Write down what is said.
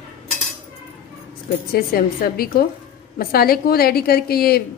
इसको अच्छे से हम सभी को मसाले को रेडी करके ये।